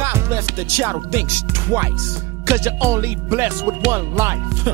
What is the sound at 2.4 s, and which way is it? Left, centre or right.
Music, right.